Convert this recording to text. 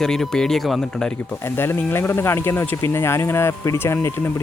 ചെറിയൊരു പേടിയൊക്കെ വന്നിട്ടുണ്ടായിരിക്കും ഇപ്പോൾ. എന്തായാലും നിങ്ങളെയും കൂടെ ഒന്ന് കാണിക്കാമെന്ന് വെച്ചു. പിന്നെ ഞാനിങ്ങനെ പിടിച്ചങ്ങനെ നെറ്റൊന്നും.